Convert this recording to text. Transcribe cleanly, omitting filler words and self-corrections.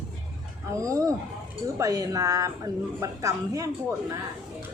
เอาถือไปนะมันบัดกำแห้งโพดนะ